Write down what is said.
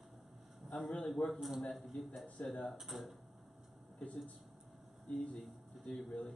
I'm really working on that to get that set up, but because it's easy to do, really.